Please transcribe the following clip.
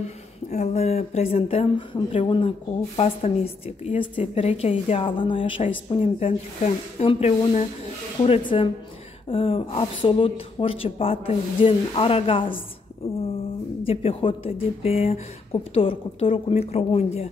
Îl prezentăm împreună cu pasta Mystic. Este perechea ideală, noi așa îi spunem, pentru că împreună curăță absolut orice pată din aragaz, de pe hotă, de pe cuptor, cuptorul cu microunde.